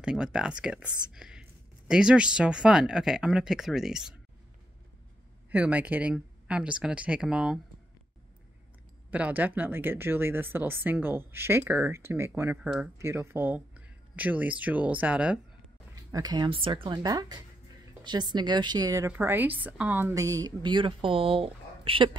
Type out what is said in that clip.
With baskets. These are so fun. Okay, I'm going to pick through these. Who am I kidding? I'm just going to take them all. But I'll definitely get Julie this little single shaker to make one of her beautiful Julie's Jewels out of. Okay, I'm circling back. Just negotiated a price on the beautiful ship.